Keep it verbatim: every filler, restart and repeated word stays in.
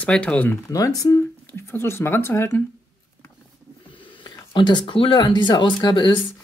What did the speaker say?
zweitausendneunzehn. Ich versuche es mal ranzuhalten. Und das Coole an dieser Ausgabe ist,